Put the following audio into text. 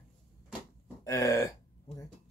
Okay.